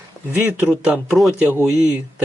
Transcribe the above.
Вітру, там, протягу і.